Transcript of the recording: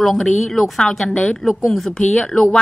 ឡុងរី លោកសោ ចាន់ដេត លោកគង់ សុភា លោកវ៉ា